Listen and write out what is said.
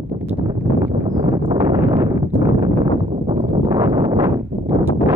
(no speech)